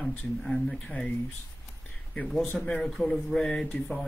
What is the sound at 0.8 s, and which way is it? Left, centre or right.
Speech, centre.